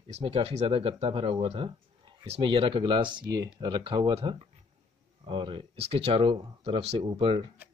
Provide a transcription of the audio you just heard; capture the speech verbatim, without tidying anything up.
इसमें काफ़ी ज़्यादा गत्ता भरा हुआ था। इसमें यरा का ग्लास ये रखा हुआ था और इसके चारों तरफ से ऊपर।